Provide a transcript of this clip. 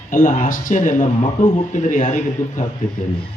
ಅಲ್ಲ, ಆಶ್ಚರ್ಯ ಅಲ್ಲ, ಮಗು ಹುಟ್ಟಿದ್ರೆ ಯಾರಿಗೆ ದುಃಖ ಆಗ್ತೈತೇನು?